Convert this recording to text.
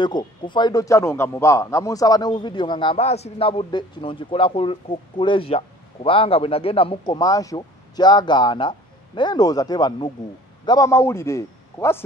Ku Faido Channel nga mubawa nga munsaba ne bu video nga ngamba sirina budde, kino nkikola ku leisure, kubanga bwe nagenda mu commercial kyagaana, naye ndowooza teba nnugu gaba mawulire kuba.